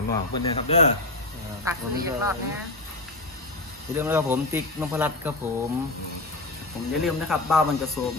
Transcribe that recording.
น้องเพิ่นเนี่ยครับเด้อ ฝากซื้ออีกรอบนะ อย่าลืมนะครับผมติ๊กนพรัตน์ครับผม ผมอย่าลืมนะครับบ้าวมันกระโสบ